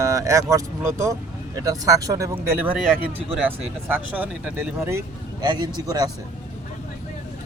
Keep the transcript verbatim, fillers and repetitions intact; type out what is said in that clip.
এক হর্স মূলত। এটার সাকশন এবং ডেলিভারি এক ইঞ্চি করে আছে। এটা সাকশন, এটা ডেলিভারি এক ইঞ্চি করে আছে।